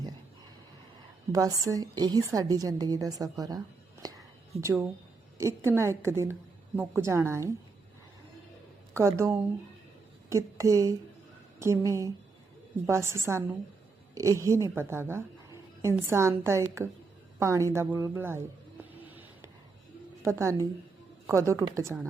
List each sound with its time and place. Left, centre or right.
1.3 s a woman's voice: centre
4.6 s a woman's voice: centre
8.9 s a woman's voice: centre
20.2 s a woman's voice: centre